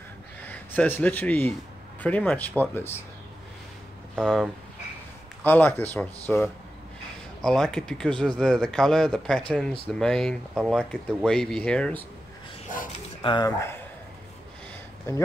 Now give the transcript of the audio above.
So it's literally pretty much spotless. I like this one. So I like it because of the color, the patterns, the mane. I like it, the wavy hairs. And